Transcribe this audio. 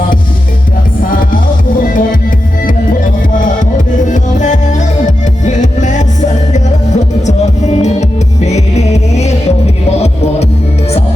กับสาวผู้คน ยังบอกว่าเขาลืมเราแล้วลืมแล้วสัญญารักคนจน ปีนี้ตัวพี่บอกคนสาว